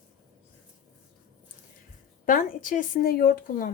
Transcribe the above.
Ben içerisinde yoğurt kullanmak.